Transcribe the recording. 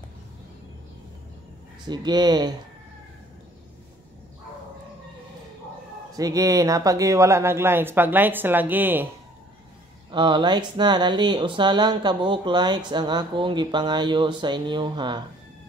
Sige. Sige, napag wala nag-likes. Pag-likes lagi. Oh, likes na, dali. Usa lang kabuok likes ang akong gipangayo sa inyo ha.